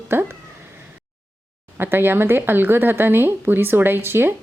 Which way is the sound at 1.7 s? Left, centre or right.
Right.